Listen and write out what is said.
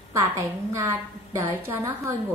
Và bạn đợi cho nó hơi nguội.